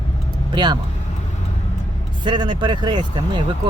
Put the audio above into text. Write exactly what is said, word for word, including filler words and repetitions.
Прямо. З середини перехрестя ми виконуємо.